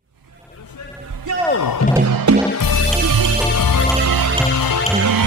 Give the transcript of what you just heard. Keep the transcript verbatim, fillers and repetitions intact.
Yo!